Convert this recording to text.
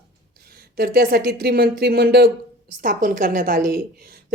तर त्यासाठी त्रिमंत्रिमंडळ स्थापन करण्यात आले.